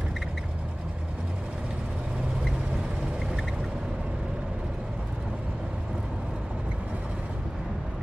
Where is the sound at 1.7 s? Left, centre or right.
Centre.